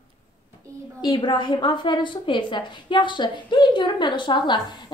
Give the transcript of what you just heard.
İbrahim. Afərin, supersən. Yaxşı, deyin görüm mən uşaqlar.